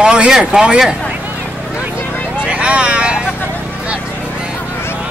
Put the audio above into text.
Come over here, come over here. Say hi.